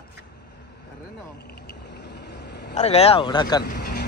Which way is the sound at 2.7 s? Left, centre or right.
Left.